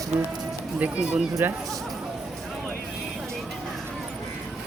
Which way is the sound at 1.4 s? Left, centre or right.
Right.